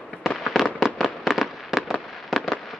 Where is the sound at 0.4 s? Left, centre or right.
Centre.